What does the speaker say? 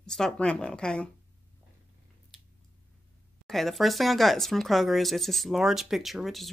Stop rambling, okay? Okay, the first thing I got is from Kroger's. It's this large picture, which is